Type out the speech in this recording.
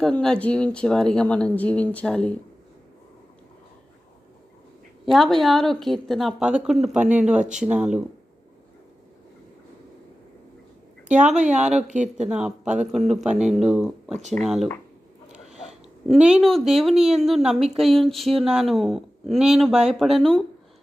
జీవించే వారిగా మనం జీవించాలి. 56వ కీర్తన 11, 12 వచనాలు. 56వ కీర్తన 11, 12 వచనాలు. నేను దేవుని యందు నమ్మికయుంచి ఉన్నాను, నేను భయపడను.